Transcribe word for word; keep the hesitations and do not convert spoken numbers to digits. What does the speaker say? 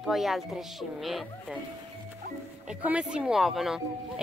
Poi altre scimmiette. E come si muovono?